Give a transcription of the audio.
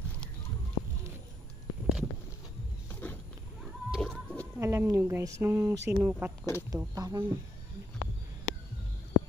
Alam nyo guys, nung sinukat ko ito, parang